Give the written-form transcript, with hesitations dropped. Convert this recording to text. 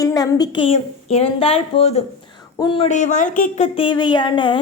நம்பிக்கையும் இருந்தால் போதும். உன்னுடைய வாழ்க்கைக்கு தேவையான.